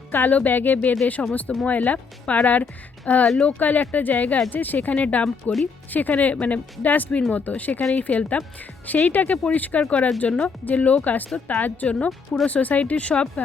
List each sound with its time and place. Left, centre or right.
0.1 s speech: left; by 12.5 s centre
12.5 s speech: left